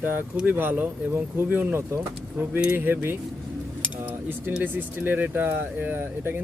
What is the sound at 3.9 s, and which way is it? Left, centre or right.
Cutlery, right.